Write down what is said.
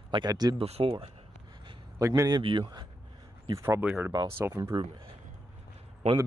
like I did before. Like many of you, you've probably heard about self-improvement. One of the